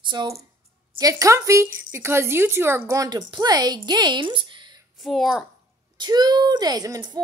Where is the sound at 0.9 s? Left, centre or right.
Right.